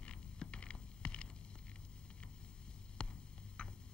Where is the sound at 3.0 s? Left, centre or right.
Left.